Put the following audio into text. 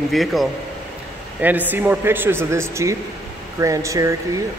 Vehicle. And to see more pictures of this Jeep Grand Cherokee